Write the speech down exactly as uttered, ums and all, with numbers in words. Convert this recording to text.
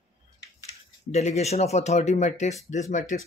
Delegation of authority matrix. This matrix.